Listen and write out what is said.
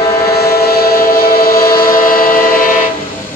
(no speech)